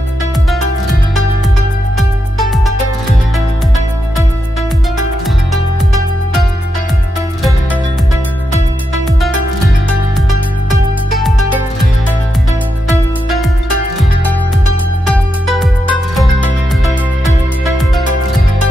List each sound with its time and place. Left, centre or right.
2.0 s music: centre
5.5 s music: centre
10.7 s music: centre
15.0 s music: centre